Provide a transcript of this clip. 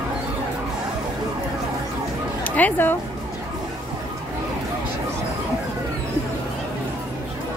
Enzo.